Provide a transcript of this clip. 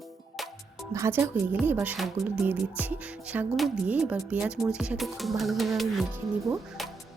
ভাজা হয়ে গেলে এবার শাকগুলো দিয়ে দিচ্ছি। শাকগুলো দিয়ে এবার পেঁয়াজ মরিচের সাথে খুব ভালোভাবে আমি মেখে নিব।